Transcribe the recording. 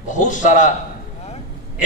बहुत सारा।